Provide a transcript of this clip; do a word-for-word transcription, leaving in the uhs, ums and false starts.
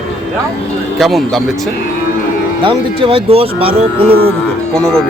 কেমন দাম দিচ্ছে? দাম দিচ্ছে ভাই দশ বারো পনেরোর ভিতরে। পনেরো।